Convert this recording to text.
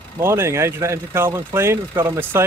Morning, Adrian at Engine Carbon Clean. We've got a Mercedes.